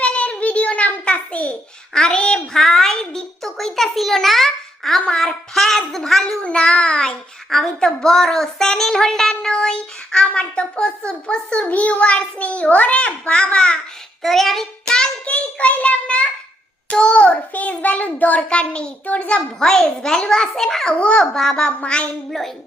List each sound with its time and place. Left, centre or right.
0.0 s a sound: left
1.9 s a child's voice: centre
2.6 s a woman's voice: centre
3.4 s a child's voice: centre
6.4 s a child's voice: left
14.2 s child singing: centre
14.9 s child singing: centre
15.3 s a child's voice: left
19.5 s a woman's voice: centre
21.0 s a child's voice: left
21.3 s a woman's voice: centre